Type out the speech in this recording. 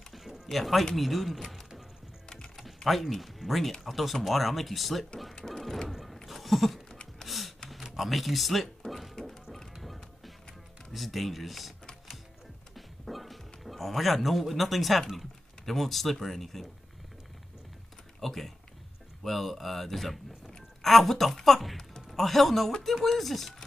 Yeah, fight me, dude. Fight me. Bring it. I'll throw some water. I'll make you slip. I'll make you slip. This is dangerous. Oh my god, no, nothing's happening. They won't slip or anything. Okay. Well, there's a... Ah, what the fuck? Oh, hell no. What is this?